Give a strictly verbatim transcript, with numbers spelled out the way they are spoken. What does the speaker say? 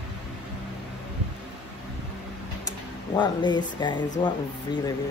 What lace, guys? What really, really